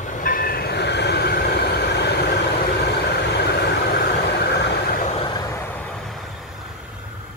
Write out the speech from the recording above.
(no speech)